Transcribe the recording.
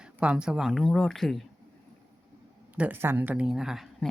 ความสว่างรุ่งโรจน์คือ The Sun ตัวนี้นะคะเนี่ย